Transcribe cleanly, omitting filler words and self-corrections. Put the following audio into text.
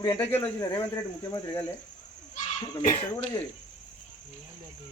ఇప్పుడు ఎంటకెళ్ళి వచ్చిన రేవంత్ రెడ్డి ముఖ్యమంత్రి కాలే, ఒక మినిస్టర్ కూడా చేయలేదు.